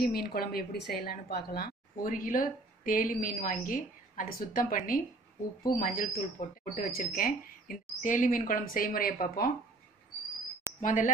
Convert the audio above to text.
மீன் குழம்பு எப்படி செய்யலான்னு பார்க்கலாம். 1 கிலோ தேலி மீன் வாங்கி அதை சுத்தம் பண்ணி உப்பு மஞ்சள் தூள் போட்டு வச்சுருக்கேன். இந்த தேலி மீன் குழம்பு செய்முறையை பார்ப்போம். முதல்ல